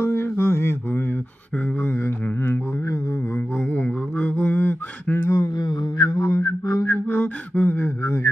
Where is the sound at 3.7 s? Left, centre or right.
Left.